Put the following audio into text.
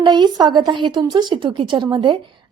मंडळी, स्वागत आहे तुमचं शितू किचनमध्ये.